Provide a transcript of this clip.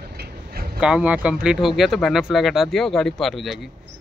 काम वहाँ कंप्लीट हो गया तो बैनर फ्लैग हटा दिया और गाड़ी पार हो जाएगी।